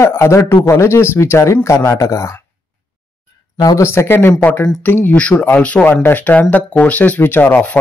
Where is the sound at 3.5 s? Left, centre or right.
Left.